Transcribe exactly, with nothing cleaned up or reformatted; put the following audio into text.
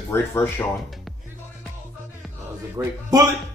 Great first showing. That was a great bullet.